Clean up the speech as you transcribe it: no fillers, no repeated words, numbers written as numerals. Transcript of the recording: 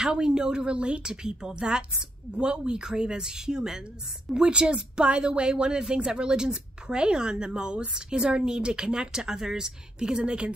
How we know to relate to people. That's what we crave as humans. Which is, by the way, one of the things that religions prey on the most is our need to connect to others, because then they can